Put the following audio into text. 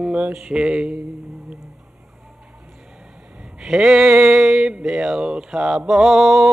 She. He built a boat.